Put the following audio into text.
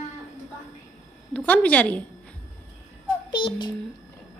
दुकान पे जा रही है।